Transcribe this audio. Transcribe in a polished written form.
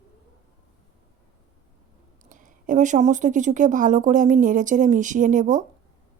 এবার সমস্ত কিছুকে ভালো করে আমি নেড়েচেড়ে মিশিয়ে নেব।